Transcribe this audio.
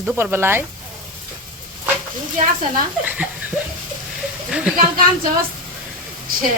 দুপুর বেলায়? রুটি আছে না? রুটি কালকে আনছস?